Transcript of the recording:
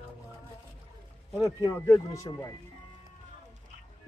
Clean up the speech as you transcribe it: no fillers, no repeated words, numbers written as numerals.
Ɔle pia gauge ne hyɛ mboa.